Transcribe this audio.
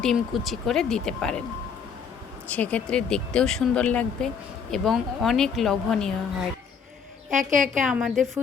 ডিম কুচি করে দিতে পারেন, সেক্ষেত্রে দেখতেও সুন্দর লাগবে এবং অনেক লোভনীয় হয়। একে একে আমাদের।